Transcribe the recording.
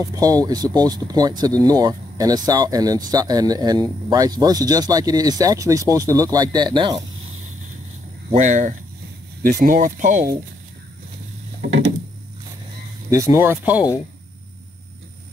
Pole is supposed to point to the north and the south and vice versa, just like it is. It's actually supposed to look like that now, where this North Pole